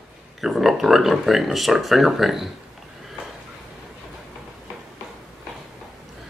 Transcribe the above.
Giving up the regular painting and start finger painting.